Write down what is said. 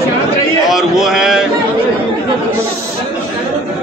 और वो है।